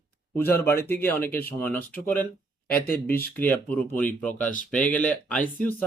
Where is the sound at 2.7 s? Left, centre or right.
Left.